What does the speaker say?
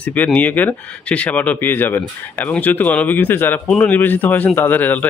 নিয়োগের সেই সেবাটাও পেয়ে যাবেন। এবং চতুর্থ গণবিজ্ঞপ্তিতে যারা পুনর্নির্বাচিত হয়েছেন তাদের রেজাল্টটা।